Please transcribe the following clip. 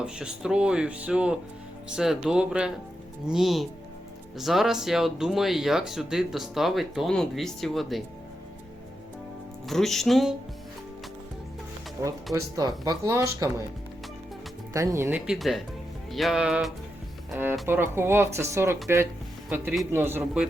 Що строю, все добре. Ні. Зараз я от думаю, як сюди доставити тонну 200 води. Вручну, от ось так, баклажками. Та ні, не піде. Я порахував, це 45 потрібно зробити.